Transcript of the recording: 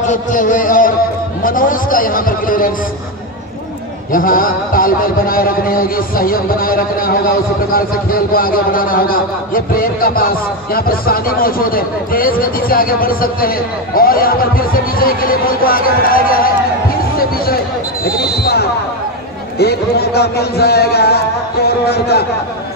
जोड़ते हुए और मनोज का यहाँ पर क्लियरेंस। यहाँ तालमेल बनाए रखनी होगी, संयम बनाए रखना होगा, उसी प्रकार से खेल को आगे बढ़ाना होगा। ये प्रेम का पास, यहाँ पर सानी मौजूद है, तेज गति से आगे बढ़ सकते हैं। और यहाँ पर फिर से विजय के लिए बॉल को आगे बढ़ाया गया है, फिर से विजय, लेकिन इस बार एक मौका मिल जाएगा कॉर्नर का।